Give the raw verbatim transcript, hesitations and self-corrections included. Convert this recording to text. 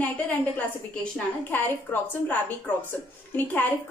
ആയിട്ട് രണ്ട് ക്ലാസിഫിക്കേഷൻ ആണ്, ഖാരിഫ് ക്രോപ്സും റാബി ക്രോപ്സും. ഇനി ഖാരിഫ്.